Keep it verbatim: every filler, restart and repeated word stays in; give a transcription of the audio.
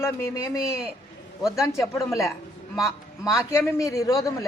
మేమేమి వద్దని చెప్పడంలే, మా మాకేమి మీరు విరోధంలే.